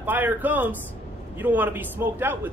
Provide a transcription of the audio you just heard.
Fire comes, you don't want to be smoked out with.